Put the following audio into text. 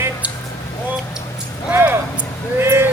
6 5 4.